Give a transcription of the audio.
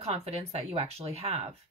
Confidence that you actually have.